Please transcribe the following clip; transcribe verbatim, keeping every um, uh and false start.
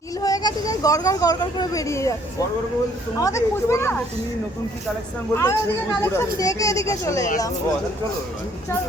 Hill হয়ে গেছে, যাই গড় গড় গড় গড় করে বেরিয়ে যাচ্ছে। আমাদের খুঁজবে না? তুমি নতুন কি কালেকশন বললে? আর ওদিকে কালেকশন দেখে এদিকে চলে এলাম। ও, তাহলে চলো। চলো।